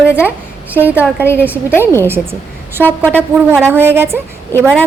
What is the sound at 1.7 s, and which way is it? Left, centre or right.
Speech, centre.